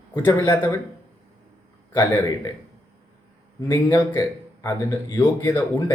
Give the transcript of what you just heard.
കുറ്റമില്ലാത്തവൻ കല്ലെറിയട്ടെ. നിങ്ങൾക്ക് അതിന് യോഗ്യത.